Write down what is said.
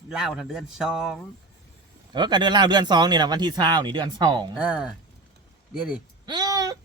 ลาวน่ะเดือน 2 เออ ก็เดือนลาวเดือน 2 นี่แหละ วันที่ 20 นี่เดือน 2 เออ เดี๋ยวดิ